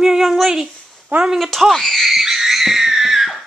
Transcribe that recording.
Here, young lady. We're having a talk.